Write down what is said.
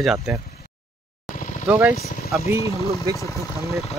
जाते हैं। तो गाइस अभी हम लोग देख सकते हैं सामने।